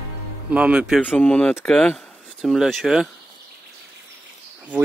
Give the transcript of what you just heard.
Mamy pierwszą monetkę w tym lesie.